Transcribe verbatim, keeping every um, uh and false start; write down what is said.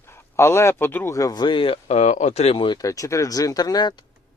Але, по-друге, ви е, отримуєте чотири G інтернет.